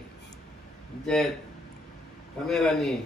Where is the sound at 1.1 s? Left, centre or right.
Centre.